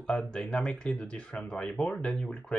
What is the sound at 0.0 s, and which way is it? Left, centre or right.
Speech, centre.